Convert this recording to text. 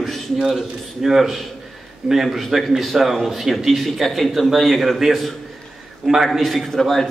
Senhoras e senhores membros da Comissão Científica, a quem também agradeço o magnífico trabalho.